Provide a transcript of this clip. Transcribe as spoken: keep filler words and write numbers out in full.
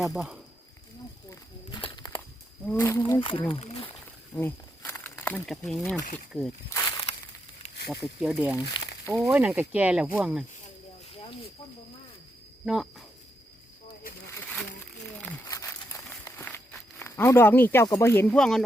บ่ โอ้ยพี่น้อง นี่ มันก็พยายามสิเกิด ดอกกระเจียวแดง โอ้ยนั่นก็แก่แล้วพ่วงนั่น เนาะ เอาดอกนี่เจ้าก็บ่เห็นพ่วง.